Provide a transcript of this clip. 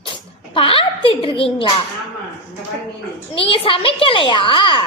பார்த்துட்டு இருக்கீங்களா? நீங்க சமைக்கலையா?